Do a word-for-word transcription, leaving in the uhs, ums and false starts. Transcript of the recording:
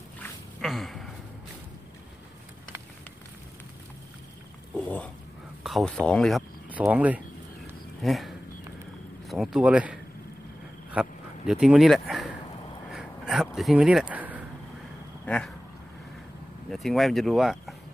โอ้เข้าสองเลยครับสองเลย เฮ้ สองตัวเลย ครับเดี๋ยวทิ้งไว้นี่แหละ นะครับเดี๋ยวทิ้งไว้นี่แหละ นะ เดี๋ยวทิ้งไว้มันจะดูว่า